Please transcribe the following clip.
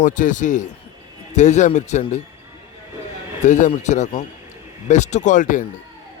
వచ్చేసి తేజ మిర్చి అండి. తేజ మిర్చి రకం బెస్ట్ క్వాలిటీ అండి.